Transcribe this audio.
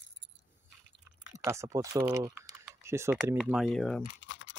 Ca să pot să o trimit mai.